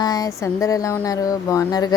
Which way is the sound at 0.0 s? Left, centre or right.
Centre.